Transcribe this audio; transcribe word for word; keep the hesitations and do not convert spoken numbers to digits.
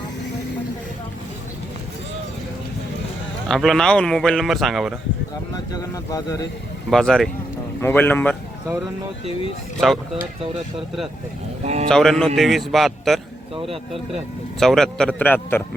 आपलं नाव आणि mobile number सांगा बरं. रामनाथ जगन्नाथ बाजारे. बाजारे. Mobile number? चौऱ्याण्णव तेवीस चौ- बहात्तर चौऱ्याहत्तर त्र्याहत्तर. चौऱ्याण्णव तेवीस बहात्तर चौऱ्याहत्तर त्र्याहत्तर. चौऱ्याहत्तर त्र्याहत्तर.